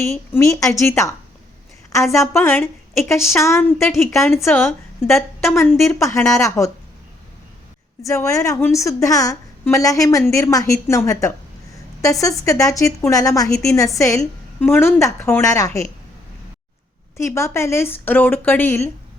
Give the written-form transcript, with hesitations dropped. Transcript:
मी अजिता. आज आपण एका शांत ठिकाणचं दत्त मंदिर पाहणार आहोत. जवळ राहूनसुद्धा मला हे मंदिर माहीत नव्हतं, तसंच कदाचित कुणाला माहिती नसेल म्हणून दाखवणार आहे. थिबा पॅलेस रोडकडील.